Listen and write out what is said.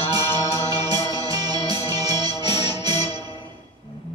(no speech)